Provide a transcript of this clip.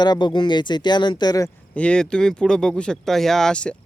जरा बघून घ्यायचं आहे. त्यानंतर हे तुम्ही पुढं बघू शकता, ह्या अशा.